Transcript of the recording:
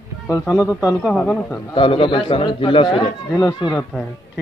पलसाना तो तालुका होगा ना सर? तालुका पलसाना, जिला सूरत। जिला सूरत है।